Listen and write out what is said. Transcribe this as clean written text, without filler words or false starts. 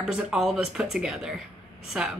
Than all of us put together. So.